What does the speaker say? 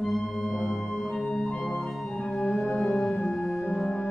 (no speech)